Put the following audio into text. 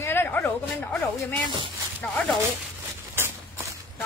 Nghe đó đỏ rượu, comment đỏ rượu giùm em. Đỏ rượu.